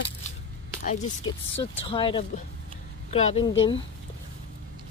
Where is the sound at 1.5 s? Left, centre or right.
Centre.